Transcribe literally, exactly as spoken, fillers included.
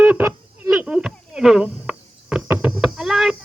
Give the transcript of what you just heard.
రూపాయలు చెల్లించలేదు. అలా.